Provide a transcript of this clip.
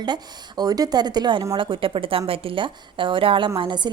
ഒരു തരത്തിലും അനുമോളെ കുറ്റപ്പെടുത്താൻ പറ്റില്ല. ഒരാളെ മനസ്സിൽ.